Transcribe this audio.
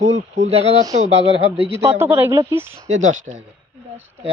ফুল দেখা যাচ্ছে, ও বাজারে সব দেখি তো। কত করে এগুলো পিস? এ 10 টাকা করে।